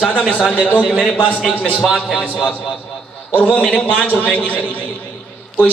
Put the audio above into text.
सादा मिसाल देता हूँ कि मेरे पास एक मिसवाक है, मिसवाक, और वो मैंने 5 रुपए की खरीदी है। कोई।